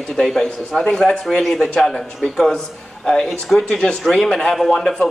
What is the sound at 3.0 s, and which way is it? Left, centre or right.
Speech, centre.